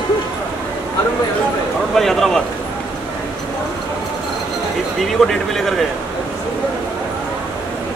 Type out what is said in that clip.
अरुण भाई हैदराबाद बीवी को डेट पे लेकर गए।